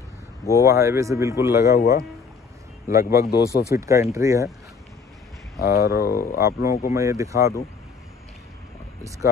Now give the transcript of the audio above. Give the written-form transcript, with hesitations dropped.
Goa highway से बिल्कुल लगा हुआ, लगभग 200 फीट का एंट्री है। और आप लोगों को मैं ये दिखा दूं, इसका।